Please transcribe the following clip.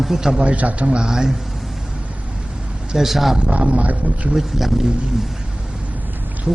พุทธบริษัททั้งหลาย ได้ทราบความหมายของชีวิตอย่างดียิ่ง ทุ